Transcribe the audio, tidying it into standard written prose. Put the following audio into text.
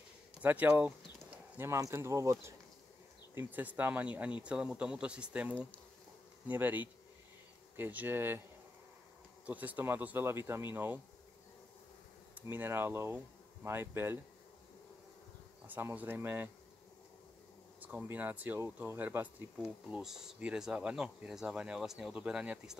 Zatiaľ nemám ten dôvod tým cestám ani celému tomuto systému neveriť, keďže to cesto má dosť veľa vitamínov, minerálov, má aj peľ a samozrejme s kombináciou toho herbastripu plus vyrezávania, vlastne odoberania tých